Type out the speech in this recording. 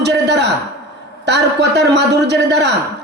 দ্বারা, তার কথার মাধুর্যের দ্বারা।